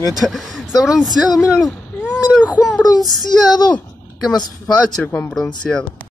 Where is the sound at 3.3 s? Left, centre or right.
Left.